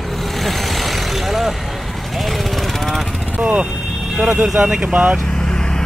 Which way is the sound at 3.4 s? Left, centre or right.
Right.